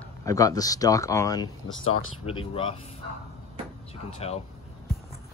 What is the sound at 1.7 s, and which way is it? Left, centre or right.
Speech, left.